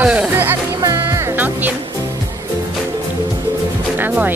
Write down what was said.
ซื้ออันนี้มา เอากิน อร่อย